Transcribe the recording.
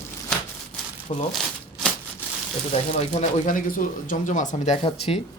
হলো। এটা দেখেন, ওইখানে কিছু জমজম আছে, আমি দেখাচ্ছি।